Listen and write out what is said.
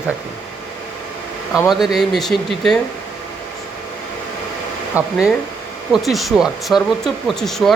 থাকি। আমাদের এই মেশিনটিতে আপনি 2500 ওয়াট, সর্বোচ্চ 2500 ওয়াট।